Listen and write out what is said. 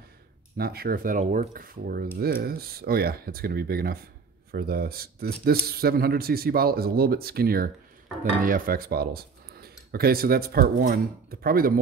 Not sure if that'll work for this. Oh yeah, it's gonna be big enough for this 700cc bottle is a little bit skinnier than the FX bottles. Okay, so that's part one. Probably the